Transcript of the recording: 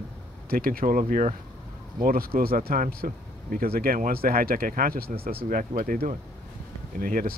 take control of your motor skills at times too. Because again, once they hijack your consciousness, that's exactly what they're doing. And they hear the